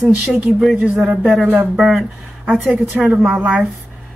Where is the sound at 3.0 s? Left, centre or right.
Centre.